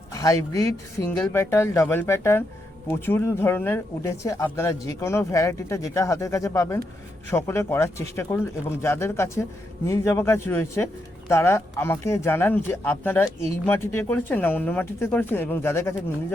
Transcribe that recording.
Hybrid, single petal, double pattern প্রচুর ধরনের উঠেছে। আপনারা যে কোনো ভ্যারাইটিটা যেটা হাতের কাছে পাবেন সকলে করার চেষ্টা করুন। এবং যাদের কাছে নীল জবা গাছ রয়েছে তারা আমাকে জানান যে আপনারা এই মাটিতে করেছেন না অন্য মাটিতে করেছেন। এবং যাদের কাছে নীল